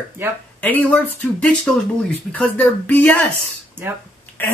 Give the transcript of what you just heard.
Yep. And he learns to ditch those beliefs because they're BS. Yep.